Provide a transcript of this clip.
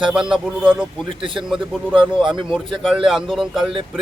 साहेबांना बोलू राहिलो, पोलीस स्टेशनमध्ये बोलू राहिलो. आम्ही मोर्चे काढले, आंदोलन काढले.